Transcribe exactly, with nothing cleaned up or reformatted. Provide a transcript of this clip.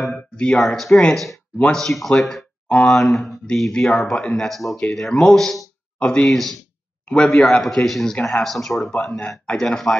V R experience once you click on the V R button that's located there. Most of these web V R applications is gonna have some sort of button that identifies.